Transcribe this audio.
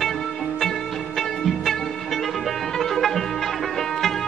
(no speech)